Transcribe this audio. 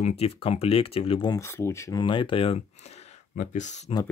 Идти в комплекте в любом случае. Но на это я написал.